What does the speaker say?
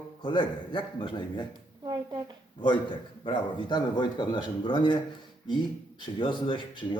Kolegę. Jak ty masz na imię? Wojtek. Wojtek. Brawo. Witamy Wojtka w naszym gronie i przyniosłeś.